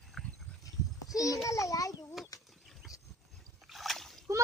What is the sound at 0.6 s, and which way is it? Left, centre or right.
Goat, left.